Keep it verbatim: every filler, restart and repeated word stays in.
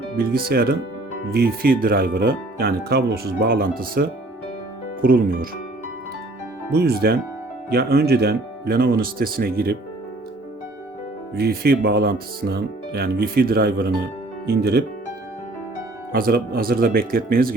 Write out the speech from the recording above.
Bilgisayarın Wi-Fi driver'ı, yani kablosuz bağlantısı kurulmuyor. Bu yüzden ya önceden Lenovo'nun sitesine girip Wi-Fi bağlantısının, yani Wi-Fi driver'ını indirip hazır, hazırda bekletmeniz.